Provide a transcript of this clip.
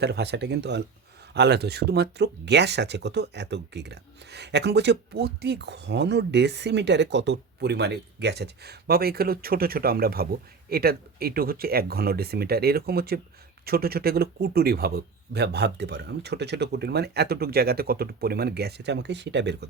তার ভাষাটা কিন্তু আলাদা, শুধুমাত্র গ্যাস আছে কত, এত কিগ্রা। এখন বলছে প্রতি ঘন ডেসিমিটারে কত পরিমাণে গ্যাস আছে। বাবা এগুলো ছোট ছোট আমরা ভাবো, এইটুকু হচ্ছে 1 ঘন ডেসিমিটার, এরকম হচ্ছে ছোট ছোট এগুলো কুটুরি ভাবতে পারো। আমি ছোটো ছোটো কুটুরি মানে এতটুকু জায়গাতে কতটুকু পরিমাণ গ্যাস আছে আমাকে সেটা বের করতে।